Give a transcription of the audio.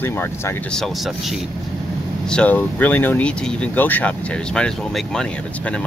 Flea markets. I could just sell the stuff cheap. So really no need to even go shopping today. Just might as well make money. I've been spending